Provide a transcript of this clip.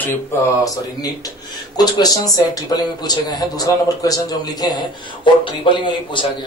NEET. कुछ question EEE में पूछे गए हैं। दूसरा नंबर क्वेश्चन जो हम लिखे हैं वो EEE में भी पूछा गया।